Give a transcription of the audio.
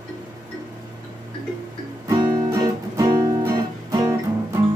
(no speech)